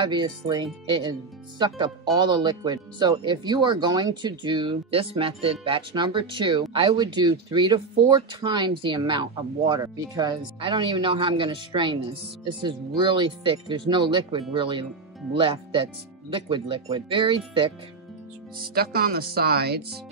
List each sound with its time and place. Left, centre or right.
0.0 s speech: centre
18.6 s speech: right